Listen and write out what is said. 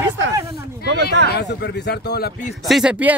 ¿Cómo está? Va a supervisar toda la pista. Si se pierde.